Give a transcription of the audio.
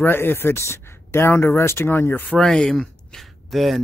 If it's down to resting on your frame, then